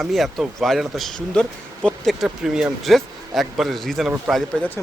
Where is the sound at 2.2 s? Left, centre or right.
Centre.